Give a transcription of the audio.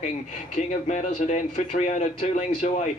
King of Matters and Amphitriona 2 lengths away.